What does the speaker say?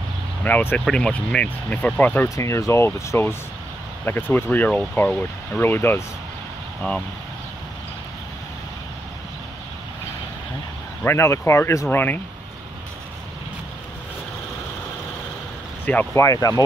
I mean, I would say pretty much mint. I mean, for a car 13 years old, it shows like a 2 or 3 year old car would. It really does. Right now the car is running. See how quiet that motor.